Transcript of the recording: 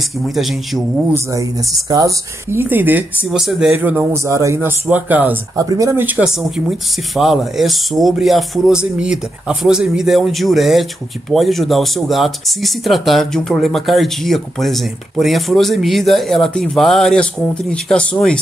Que muita gente usa aí nesses casos e entender se você deve ou não usar aí na sua casa. A primeira medicação que muito se fala é sobre a furosemida. A furosemida é um diurético que pode ajudar o seu gato se se tratar de um problema cardíaco, por exemplo. Porém, a furosemida ela tem várias contraindicações.